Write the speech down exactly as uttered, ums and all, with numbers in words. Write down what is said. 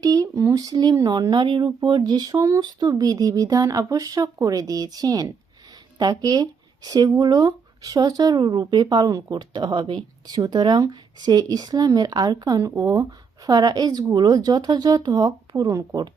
মুসলিম নরনারীর উপর যে সমস্ত বিধিবিধান আবশ্যক করে দিয়েছেন, তাকে সেগুলো সুচারুরূপে পালন করতে হবে। সুতরাং সে ইসলামের আরকান ও ফারায়েজগুলো যথাযথ হক পূরণ করত।